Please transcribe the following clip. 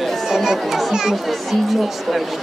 A principios del siglo por el.